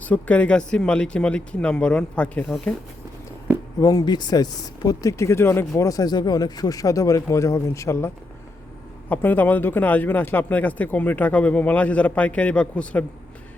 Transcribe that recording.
সুক্কারি গাছি মালিকি মালিকি number 1 ফাকের, ওকে। এবং big size, প্রত্যেকটি খেজুর অনেক বড় সাইজ হবে, অনেক সুস্বাদু হবে, অনেক মজা হবে ইনশাল্লাহ। আপনারা তো আমাদের দোকানে আসবেন, আসলে আপনার কাছ থেকে কম রেট টাকা হবে। এবং বাংলাদেশে যারা পাইকারি বা খুচরা